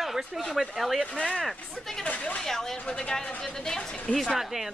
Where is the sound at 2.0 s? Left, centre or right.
Left.